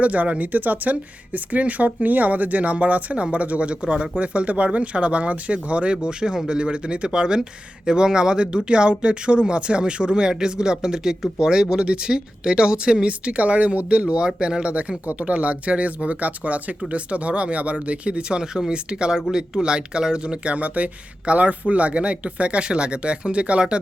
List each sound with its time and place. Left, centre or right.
0.0 s speech: right
13.1 s speech: right
15.2 s speech: right
18.3 s speech: right
20.5 s speech: right